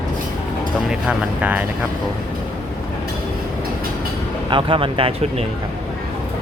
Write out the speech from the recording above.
ตรงนี้ข้าวมันไก่นะครับผม เอาข้าวมันไก่ชุดหนึ่งครับ